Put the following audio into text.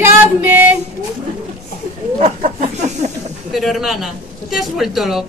Miradme. Pero, hermana, te has vuelto loca.